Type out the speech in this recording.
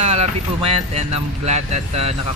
A lot of people went and I'm glad that.